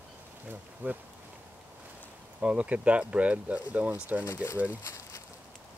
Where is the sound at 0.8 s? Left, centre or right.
Right.